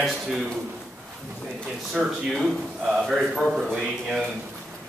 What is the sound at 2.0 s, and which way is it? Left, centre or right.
A man's voice, centre.